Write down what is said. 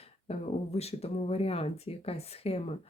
у вишитому варіанті, якась схема.